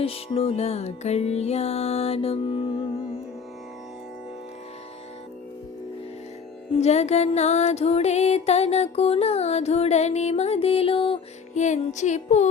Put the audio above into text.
కృష్ణుల కళ్యాణం. జగన్నాథుడే తనకు నాథుడని మదిలో ఎంచి.